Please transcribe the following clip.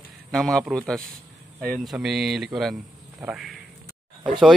Ng mga prutas. Ayun sa may likuran. Tara. So